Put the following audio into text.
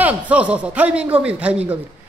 そうそうそう、タイミングを見る、タイミングを見る。